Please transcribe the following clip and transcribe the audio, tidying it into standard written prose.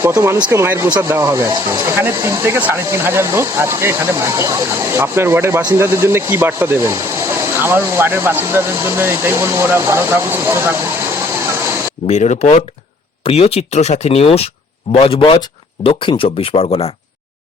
কত মানুষকে মায়ের প্রসাদ দেওয়া হবে আজকে? এখানে 3 থেকে 3,500 লোক আজকে এখানে মায়ের প্রসাদ খাবে। আপনার ওয়ার্ডের বাসিন্দাদের জন্য কি বার্তা দেবেন? আমার ওয়ার্ডের বাসিন্দাদের জন্য এটাই বলবো, ওরা ভালো থাকুক, সুস্থ থাকুক। ব্যুরো রিপোর্ট, প্রিয় চিত্রসাথী নিউজ, বজবজ, দক্ষিণ 24 পরগনা।